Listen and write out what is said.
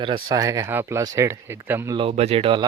तर असा आहे हा आपला सेट, एकदम लो बजेटवाला.